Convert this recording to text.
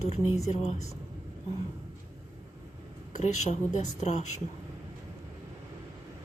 Дурний зірвався. Криша гуде страшно.